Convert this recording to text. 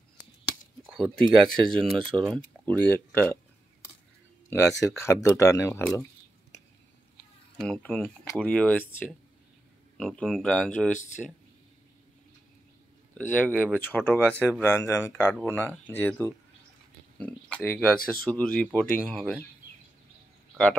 ক্ষতি গাছের জন্য চরম। কুড়ি একটা গাছের খাদ্য টানে ভালো। নতুন কুড়িও এসছে, নতুন ব্রাঞ্চও এসছে। তো যাই হোক, ছোটো গাছের ব্রাঞ্চ আমি কাটবো না, যেহেতু এই গাছের শুধু রিপোর্টিং হবে, কাটা।